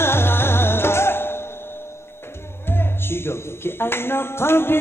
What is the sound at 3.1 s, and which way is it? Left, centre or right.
Music, left.